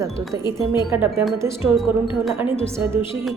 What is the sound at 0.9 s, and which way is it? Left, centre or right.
A woman's voice, centre.